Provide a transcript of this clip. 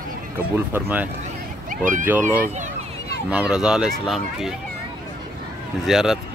कबूल फरमाए। और जो लोग इमाम रज़ा अलैहिस्सलाम की ज़ियारत।